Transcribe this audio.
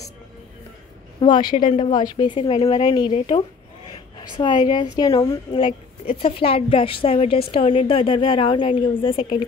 Wash it in the wash basin whenever I needed to. So I just, like it's a flat brush, so I would just turn it the other way around and use the second.